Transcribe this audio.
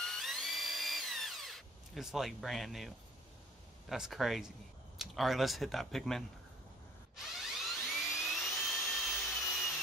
It's like brand new. That's crazy. All right, let's hit that Pickman.